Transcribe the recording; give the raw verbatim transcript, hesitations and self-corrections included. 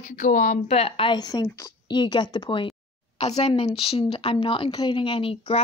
I could go on, but I think you get the point. As I mentioned, I'm not including any graphics.